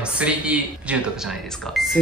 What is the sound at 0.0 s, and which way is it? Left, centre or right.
Speech, centre.